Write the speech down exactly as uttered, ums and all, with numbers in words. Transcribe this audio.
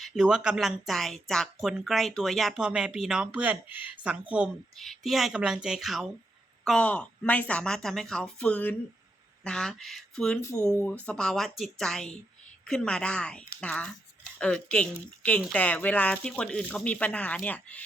หรือว่ากำลังใจจากคนใกล้ตัวญาติพ่อแม่พี่น้องเพื่อนสังคมที่ให้กำลังใจเขา ก็ไม่สามารถทำให้เขาฟื้น นะคะฟื้นฟูสภาวะจิตใจขึ้นมาได้นะเออเก่งเก่งแต่เวลาที่คนอื่นเขามีปัญหาเนี่ย